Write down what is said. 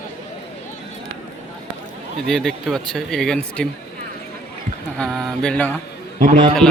এদিকে দেখতে পাচ্ছে এগেনস্ট টিম বেলডাঙ্গা। আমরা।